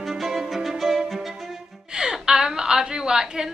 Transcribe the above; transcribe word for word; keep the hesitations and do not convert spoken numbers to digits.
I'm Audrey Watkins.